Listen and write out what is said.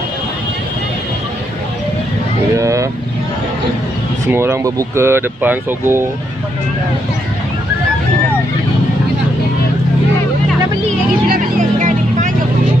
Ya. Semua orang berbuka depan Sogo. Sudah beli lagi, sudah beli lagi kan. Banyak.